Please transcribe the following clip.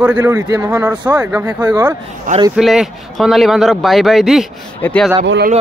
কৰি দিলোঁ নীতি মোহনৰ শ্ব' একদম শেষ হৈ গ'ল। আৰু ইফালে সোণালী বান্দৰক বাই বাই দি এতিয়া যাব ওলালো।